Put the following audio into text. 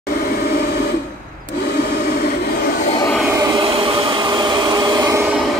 (no speech)